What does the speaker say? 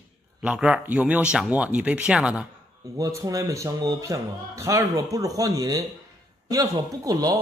老哥，有没有想过你被骗了呢？我从来没想过我骗过。他是说不是黄金，你要说不够老。